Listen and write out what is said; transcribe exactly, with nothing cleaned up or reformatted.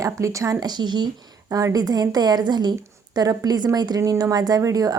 आपली छान अशी ही डिझाईन तयार झाली. तर प्लीज मैत्रिणींनो, माझा व्हिडिओ.